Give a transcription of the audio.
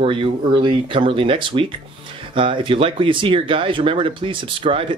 For you come early next week. If you like what you see here, guys, remember to please subscribe, hit